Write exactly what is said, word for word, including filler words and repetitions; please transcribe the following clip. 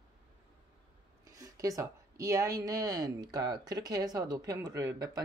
그래서 이 아이는 그러니까 그렇게 해서 노폐물을 몇 번.